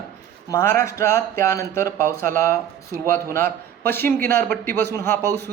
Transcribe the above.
महाराष्ट्रात त्यानंतर पावसाला सुरुवात होणार. पश्चिम किनारपट्टीपासून हा पाऊस.